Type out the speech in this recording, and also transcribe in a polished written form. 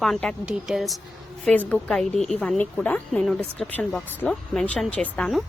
Contact details, Facebook ID ఇవన్నీ కూడా నేను డిస్క్రిప్షన్ బాక్స్లో మెన్షన్ చేస్తాను.